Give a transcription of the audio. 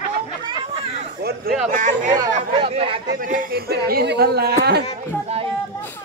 คนสงกรานต์แล้ว กินตลาด